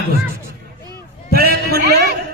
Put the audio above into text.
तळ्यात म्हणलं.